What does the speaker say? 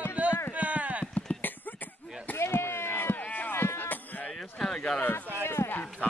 Yeah, you just kind of gotta keep